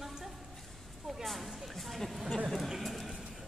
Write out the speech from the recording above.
Matter? Poor guy, he's getting tired.